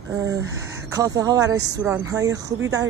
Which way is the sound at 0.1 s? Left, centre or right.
Centre.